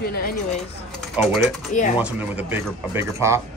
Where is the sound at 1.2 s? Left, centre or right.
Centre.